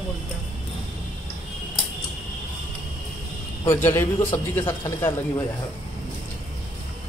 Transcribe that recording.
बोलते हैं। और जलेबी को सब्जी के साथ खाने का अलग ही मजा है।